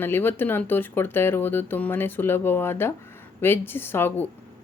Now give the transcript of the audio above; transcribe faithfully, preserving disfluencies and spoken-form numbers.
ಇವತ್ತು ನಾನು ತೋರಿಸ್ಕೊಡ್ತಾ ಇರುವುದು ತುಂಬಾ ಸುಲಭವಾದ ವೆಜ್ ಸಾಗು.